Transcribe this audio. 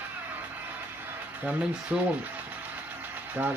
Ja, meng Soon, daar.